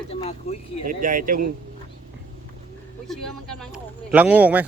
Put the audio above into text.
จะมาคุยเขีย เห็ดใหญ่จุง อุ๊ยเชื้อมันกำลังออกเลย ละโงกไหม